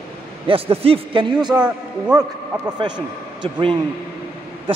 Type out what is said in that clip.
Yes, the thief can use our work, our profession to bring the